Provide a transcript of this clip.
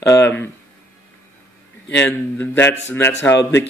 And that's how Mickey